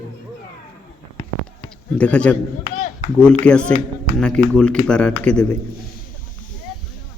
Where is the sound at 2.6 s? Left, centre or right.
Left.